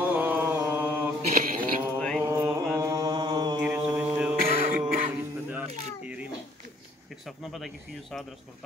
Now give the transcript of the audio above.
Κύριε Θεός, πέντε άρχη και ειρήνη. Και ξαφνών παντακής ήλιος άντρας.